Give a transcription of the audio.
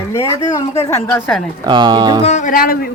അല്ലേത് നമുക്കൊരു സന്തോഷമാണ്. ഇതിപ്പോ ഒരാൾ.